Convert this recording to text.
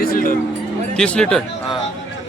30 litre.